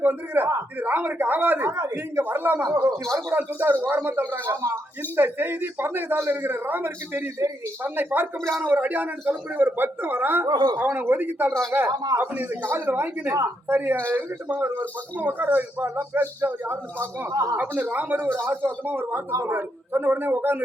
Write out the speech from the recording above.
வந்திருக்கிற, இது ராமருக்கு ஆகாது, நீ இங்க வரலாமா, நீ வரக்கூடாதுன்னு சொல்லிட்டு அவர் ஓரமா தள்ளுறாங்க. இந்த செய்தி பர்ணகசாலையில இருக்கிற ராமருக்கு தெரியுது. தன்னை பார்க்க முடியாத ஒரு அடியானு சொல்லக்கூடிய ஒரு பக்தன் வரான், அவனை ஒதுக்கி தள்ளுறாங்க அப்படின்னு இது காதுல வாங்கிக்கின்னு, சரி இருக்கட்டுமா, ஒரு பக்கமா உட்கார வைப்பா, எல்லாம் பேசிட்டு அவர் யாருன்னு பார்ப்போம் அப்படின்னு ராமர் ஒரு ஆசுவாசமா ஒரு வார்த்தை சொல்றாரு. சொன்ன உடனே உட்கார்ந்து.